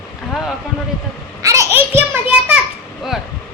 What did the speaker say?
हा, अकाउंटवर येतात. अरे, ATM मध्ये येतात. बर.